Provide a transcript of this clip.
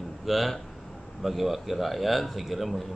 Juga bagi wakil rakyat saya kira.